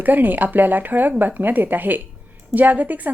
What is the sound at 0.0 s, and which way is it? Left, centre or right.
A woman's voice, right.